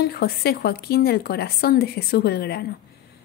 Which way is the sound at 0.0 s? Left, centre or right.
Left.